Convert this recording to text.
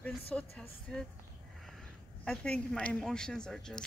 Been so tested. I think my emotions are just.